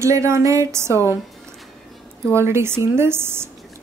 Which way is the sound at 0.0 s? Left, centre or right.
Right.